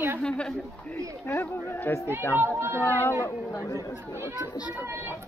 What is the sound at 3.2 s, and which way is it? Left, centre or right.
Speech, left.